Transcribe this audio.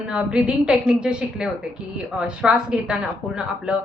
Breathing technique जे शिकले होते की श्वास घेताना पूर्ण आपलं.